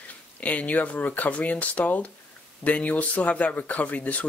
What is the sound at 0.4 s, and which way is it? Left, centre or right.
Speech, left.